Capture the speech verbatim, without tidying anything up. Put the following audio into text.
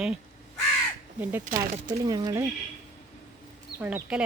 ഇതിന്റെ കടത്തിൽ ഞങ്ങൾ ഉണക്കൽ.